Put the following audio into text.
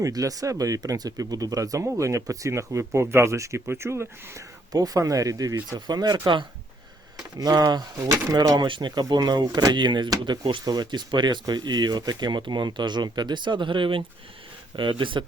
І для себе, і в принципі буду брати замовлення. По цінах ви по обв'язочки почули. По фанері, дивіться, фанерка на восьмирамочник або на українець буде коштувати із порізкою і отаким от монтажом 50 гривень. 10.